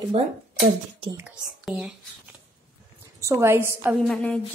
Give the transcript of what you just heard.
बंद कर देते हैं guys. So guys अभी मैंने।